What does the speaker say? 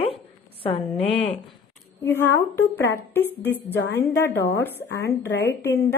0. You have to practice this join the dots and write in the